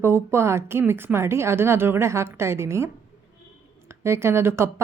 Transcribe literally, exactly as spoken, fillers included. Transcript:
ಉಪ್ಪು ಹಾಕಿ ಮಿಕ್ಸ್ ಮಾಡಿ ಅದನ್ನು ಅದರೊಳಗಡೆ ಹಾಕ್ತಾಯಿದ್ದೀನಿ, ಯಾಕಂದರೆ ಅದು ಕಪ್ಪ.